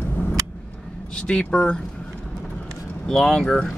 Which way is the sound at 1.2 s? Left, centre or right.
Centre.